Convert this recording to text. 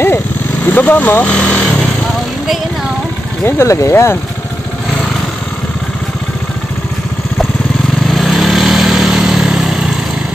Eh, ibaba mo. Oo, yung ganyan oh. Ganyan talaga yan.